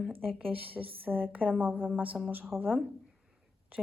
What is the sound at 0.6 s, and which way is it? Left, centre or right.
Speech, right.